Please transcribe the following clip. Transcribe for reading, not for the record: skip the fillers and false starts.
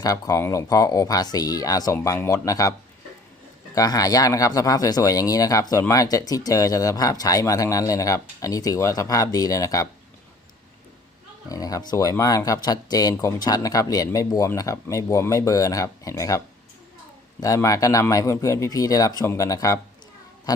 ครับของหลวงพ่อโอภาสีอาสมบางมดนะครับ ก็หายากนะครับ สภาพสวยๆอย่างนี้นะครับ ส่วนมากจะที่เจอจะสภาพใช้มาทั้งนั้นเลยนะครับ อันนี้ถือว่าสภาพดีเลยนะครับ นี่นะครับ สวยมากครับชัดเจนคมชัดนะครับ เหรียญไม่บวมนะครับ ไม่บวมไม่เบลอนะครับ เห็นไหมครับ ได้มาก็นำมาให้เพื่อนๆพี่ๆได้รับชมกันนะครับ